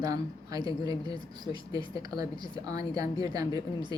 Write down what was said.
Fayda görebiliriz, bu süreçte destek alabiliriz ve aniden birdenbire önümüze.